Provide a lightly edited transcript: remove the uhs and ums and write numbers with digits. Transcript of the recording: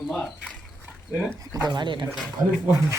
இப்போ வாலியாட்டம்.